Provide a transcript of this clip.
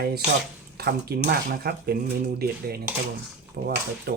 ชอบทำกินมากนะครับ เป็นเมนูเด็ดเลยนะครับผม เพราะว่าไปตก